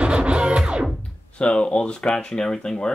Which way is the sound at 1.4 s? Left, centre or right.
Left.